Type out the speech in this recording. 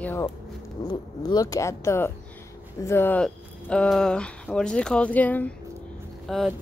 Yo, look at the what is it called again?